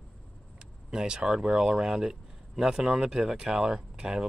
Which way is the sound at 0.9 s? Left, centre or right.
Centre.